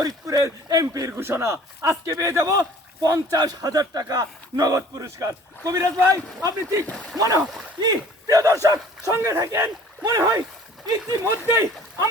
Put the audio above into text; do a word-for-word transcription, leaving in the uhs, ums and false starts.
ফরিদপুরের এমপির ঘোষণা। আজকে পেয়ে যাব পঞ্চাশ হাজার টাকা নগদ পুরস্কার। কবিরাজ ভাই, আপনি ঠিক মনে হয়, প্রিয় দর্শক সঙ্গে থাকেন, মনে হয় ইতিমধ্যেই।